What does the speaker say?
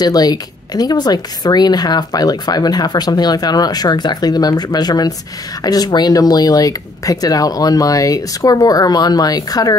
Did like, I think it was like 3.5 by like 5.5 or something like that. I'm not sure exactly the measurements. I just randomly like picked it out on my scoreboard or on my cutter.